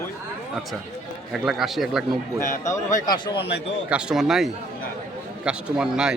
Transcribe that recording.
আচ্ছা, 1,80,000, 1,90,000। হ্যাঁ, তাহলে ভাই কাস্টমার নাই তো। কাস্টমার নাই, কাস্টমার নাই।